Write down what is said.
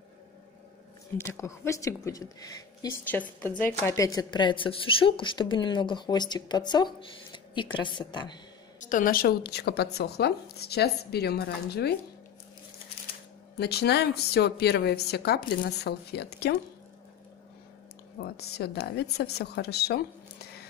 Такой хвостик будет. И сейчас этот зайка опять отправится в сушилку, чтобы немного хвостик подсох, и красота. Что, наша уточка подсохла. Сейчас берем оранжевый. Начинаем все, первые все капли на салфетке. Вот, все давится, все хорошо.